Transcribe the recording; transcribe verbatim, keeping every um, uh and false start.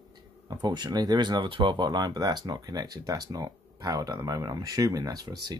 Unfortunately, there is another twelve volt line, but that's not connected. That's not powered at the moment. I'm assuming that's for a C.